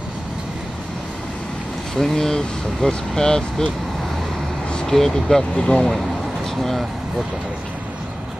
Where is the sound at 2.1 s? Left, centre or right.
Centre.